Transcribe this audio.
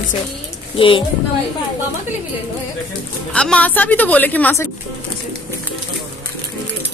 से ये। अब मासा भी तो बोले कि मासा।